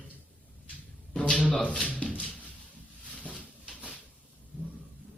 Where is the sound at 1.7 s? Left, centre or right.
Left.